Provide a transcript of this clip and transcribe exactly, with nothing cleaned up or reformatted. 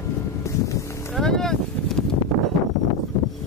Evet.